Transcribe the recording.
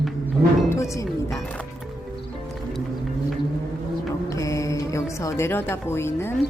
토지입니다. 이렇게 여기서 내려다 보이는